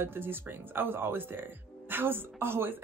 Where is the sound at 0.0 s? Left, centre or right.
Right.